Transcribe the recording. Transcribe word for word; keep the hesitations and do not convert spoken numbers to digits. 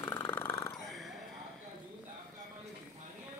आपका घर, आपका जूस, आपका पानी, दिखानी है।